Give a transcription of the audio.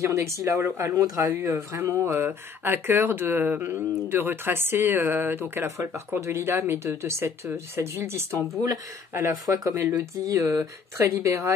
En exil à Londres, a eu vraiment à cœur de retracer donc à la fois le parcours de Lila, mais de cette ville d'Istanbul, à la fois, comme elle le dit, très libérale.